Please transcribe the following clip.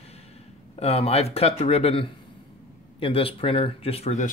I've cut the ribbon in this printer just for this